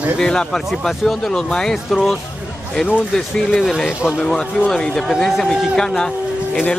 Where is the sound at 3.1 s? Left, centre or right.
Centre.